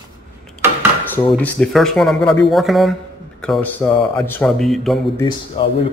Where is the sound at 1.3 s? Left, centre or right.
Centre.